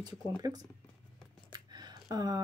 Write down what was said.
Комплекс.